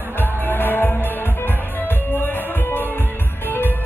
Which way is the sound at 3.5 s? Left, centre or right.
Left.